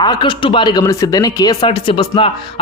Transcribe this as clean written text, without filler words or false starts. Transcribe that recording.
ಸಾಕಷ್ಟು ಬಾರಿ ಗಮನಿಸಿದ್ದೇನೆ, KSRTC ಬಸ್ನ.